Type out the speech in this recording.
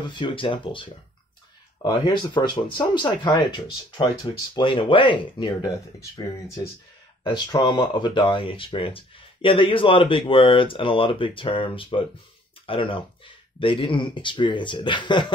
A few examples here. Here's the first one. Some psychiatrists try to explain away near-death experiences as trauma of a dying experience. Yeah, they use a lot of big words and a lot of big terms, but I don't know. They didn't experience it.